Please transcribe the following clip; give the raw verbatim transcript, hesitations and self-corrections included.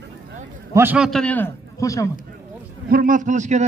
Boshqa otdan yana qo'shaman. Hurmat qilish kerak.